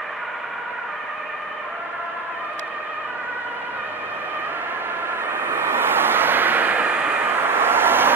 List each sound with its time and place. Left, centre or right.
5.2 s vehicle: right